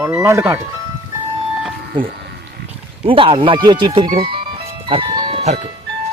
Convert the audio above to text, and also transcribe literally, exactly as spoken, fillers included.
കൊള്ളാണ്ട് കാട്ട്. എന്താ അണ്ണാക്കി വെച്ചിട്ടിരിക്കണു? അർക്ക് അർക്ക്.